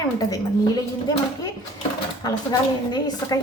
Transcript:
ఉంటుంది. మరి నీళ్ళు అయ్యిందే మనకి పలసగా లేనిది ఇసుక.